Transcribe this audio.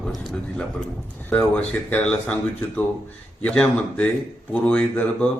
जिल्हा परभणी. व शेतकऱ्याला सांगू इच्छितो, याच्यामध्ये पूर्व विदर्भ.